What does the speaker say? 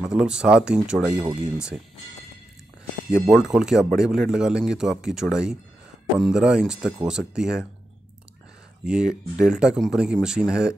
मतलब 7 इंच चौड़ाई होगी इनसे। ये बोल्ट खोल के आप बड़े ब्लेड लगा लेंगे तो आपकी चौड़ाई 15 इंच तक हो सकती है। ये डेल्टा कंपनी की मशीन है।